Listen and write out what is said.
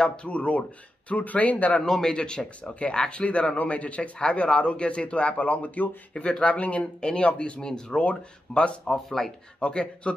Through road. Through train, there are no major checks. Okay, actually there are no major checks. Have your Aarogya Setu app along with you if you're traveling in any of these means, road, bus or flight. Okay, so